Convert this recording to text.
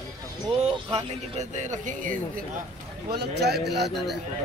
वो खाने के पैसे रखेंगे, वो लोग चाय पिलाते थे।